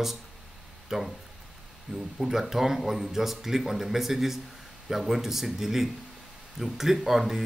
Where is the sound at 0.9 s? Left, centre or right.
Centre.